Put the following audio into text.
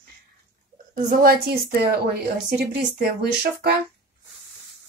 Золотистая, ой, серебристая вышивка.